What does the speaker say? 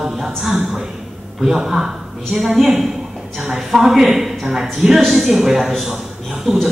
你要忏悔，不要怕。你现在念佛，将来发愿，将来极乐世界回来的时候，你要度这。